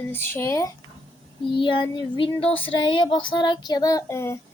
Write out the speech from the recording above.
Şeye, yani Windows R'ye basarak ya da.